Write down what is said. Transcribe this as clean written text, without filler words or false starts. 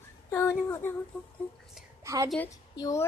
No, no, no, no, no. Patrick, you're.